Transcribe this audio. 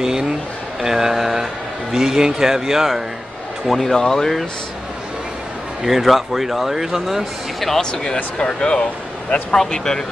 Vegan caviar, $20. You're going to drop $40 on this? You can also get escargot. That's probably better than